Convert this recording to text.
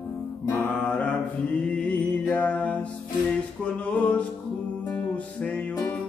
Maravilhas fez conosco o Senhor.